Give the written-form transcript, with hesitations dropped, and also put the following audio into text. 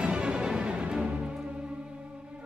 (no speech)